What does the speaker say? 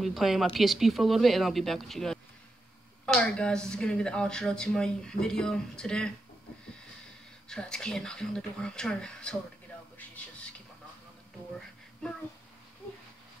Be playing my PSP for a little bit, and I'll be back with you guys. Alright guys, this is gonna be the outro to my video today. So that's Ken knocking on the door. I'm trying to tell her to get out, but she's just keep on knocking on the door. Merle.